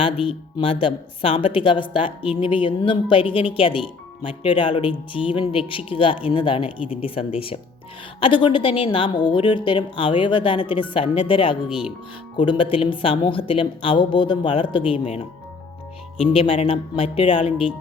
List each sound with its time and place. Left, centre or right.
0.0 s speech: centre
11.7 s speech: centre
12.4 s speech: centre